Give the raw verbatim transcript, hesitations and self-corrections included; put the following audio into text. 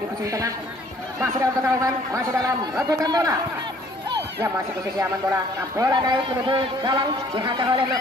Di posisi tengah, masih dalam pertarungan, masih dalam rebutan bola. Ya, masih posisi aman bola. Bola naik menuju gawang, dihantar oleh.